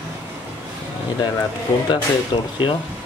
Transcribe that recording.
Mira, la punta se torció.